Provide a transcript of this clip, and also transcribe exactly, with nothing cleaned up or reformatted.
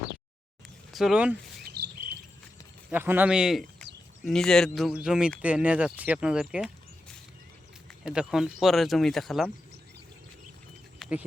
চলুন, এখন আমি নিজের জমিতে নিয়ে যাচ্ছি আপনাদেরকে। দেখুন, পরের জমি দেখালাম। দেখি।